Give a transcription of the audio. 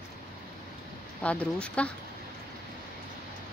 Подружка.